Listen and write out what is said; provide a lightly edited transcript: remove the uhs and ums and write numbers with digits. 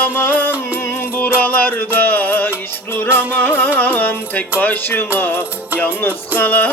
Buralarda hiç duramam, tek başıma yalnız kalamam.